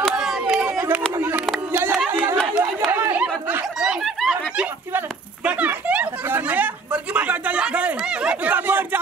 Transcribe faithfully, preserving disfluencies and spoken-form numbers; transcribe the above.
या या या या। बड़की माई। गए। मर जा।